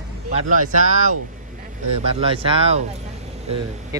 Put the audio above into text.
บัตร 120 เออ บัตร 120 เออ เฮ็